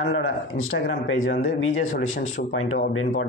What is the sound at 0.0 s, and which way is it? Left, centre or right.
Speech, left.